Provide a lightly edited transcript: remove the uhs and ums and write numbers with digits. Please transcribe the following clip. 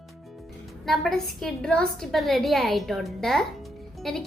നമ്മുടെ squid roast ഇപ്പം ready ആയിട്ടുണ്ട്. എനിക്ക്.